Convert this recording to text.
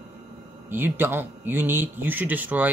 You should destroy